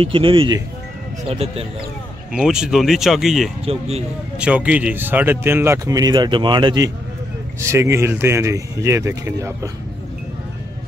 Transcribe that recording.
किन्ने दी जी? 3.5 लाख। मुंह च दोंदी चौकी जी? चौकी। चौकी जी, 3.5 लाख मिनी का डिमांड है जी। सिंग हिलते हैं जी, ये देखें जी आप।